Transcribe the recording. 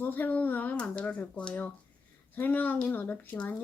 세모 모양을 만들어 줄 거예요. 설명하기는 어렵지만요.